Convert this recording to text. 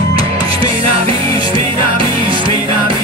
Špinavý, špinavý, špinavý.